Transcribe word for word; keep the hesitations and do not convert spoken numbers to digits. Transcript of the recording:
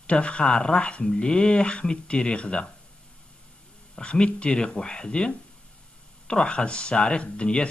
Ttafex rraḥet mliḥ xmi ttirix da. Xmi ttirix weḥdi, truḥex ad ssariɣ ddunya.